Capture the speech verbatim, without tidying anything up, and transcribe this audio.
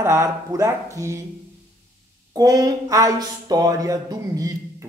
Parar por aqui com a história do mito.